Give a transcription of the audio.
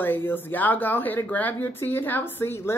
Y'all go ahead and grab your tea and have a seat.